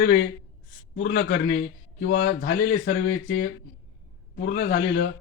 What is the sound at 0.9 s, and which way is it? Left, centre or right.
A man's voice, left.